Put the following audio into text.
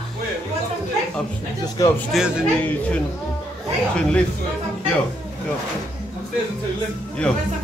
Just go upstairs and you turn left. Yo, go upstairs. Upstairs and turn left. Yo.